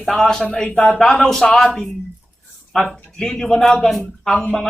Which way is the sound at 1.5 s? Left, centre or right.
Centre.